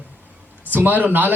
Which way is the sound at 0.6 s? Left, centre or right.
Right.